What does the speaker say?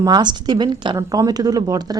Must দিবেন, কারণ tomato দিলে ভর্তাটা।